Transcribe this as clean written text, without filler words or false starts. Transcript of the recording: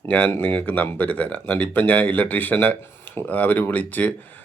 ഞാൻ നിങ്ങൾക്ക് നമ്പർ തരാം. എന്നിട്ട് ഇപ്പം ഞാൻ ഇലക്ട്രീഷ്യനെ അവർ വിളിച്ച്.